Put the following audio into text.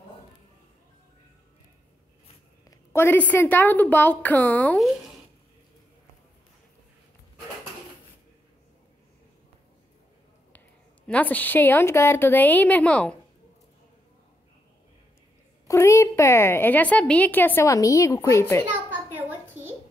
Quando eles sentaram no balcão. Nossa, cheião de galera toda aí, meu irmão. Creeper, eu já sabia que ia ser um amigo, Creeper. Vou tirar o papel aqui.